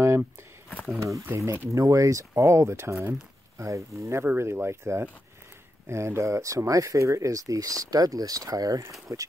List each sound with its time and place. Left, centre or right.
0.9 s speech: right
3.5 s speech: right
9.1 s speech: right